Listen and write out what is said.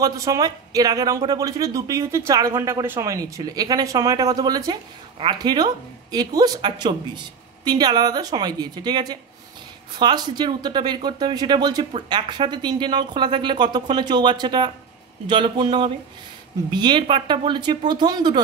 কত সময়? এর আগের অঙ্কটা বলেছিল দুটোই হচ্ছে 4 ঘন্টা করে সময় নিচ্ছিল। এখানে সময়টা কত বলেছে? 18, 21 আর 24, তিনটে আলাদা আলাদা সময় দিয়েছে, ঠিক আছে। ফার্স্ট যে উত্তরটা বের করতে হবে সেটা বলছে একসাথে তিনটে নল খোলা থাকলে কতক্ষণে চৌবাচ্চাটা জলপূর্ণ হবে। বিয়ের পার্টটা বলেছে প্রথম দুটো।